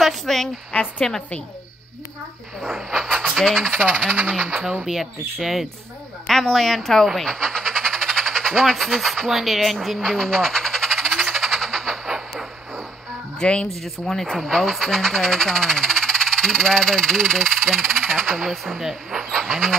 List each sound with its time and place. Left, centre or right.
0.0 s speech: centre
0.7 s a woman's voice: left
2.6 s speech: centre
3.1 s frog: centre
3.3 s speech: centre
5.4 s speech: centre
7.2 s a sound: centre
9.3 s speech: centre
10.0 s frog: centre
13.4 s speech: centre
13.8 s speech: centre
18.0 s a sound: centre
18.4 s speech: centre
19.3 s vehicle: centre